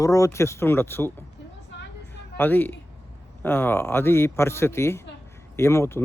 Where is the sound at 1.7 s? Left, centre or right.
Left.